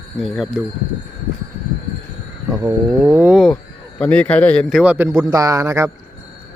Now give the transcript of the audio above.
นี่ครับดู โอ้โห วันนี้ใครได้เห็นถือว่าเป็นบุญตานะครับ